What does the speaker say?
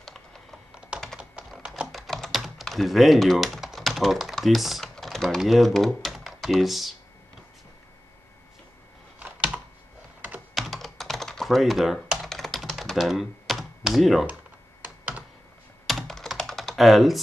The value of this variable is greater than 0. Else.